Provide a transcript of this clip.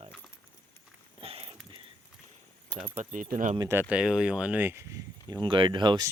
Dapat dito namin tatayo yung ano eh, yung guard house.